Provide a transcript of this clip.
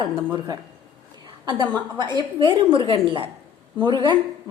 அந்த முருகன். அந்த வேறு முருகன் இல்லை, முருகன்.